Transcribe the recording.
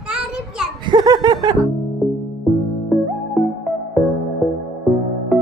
10 રૂપિયા.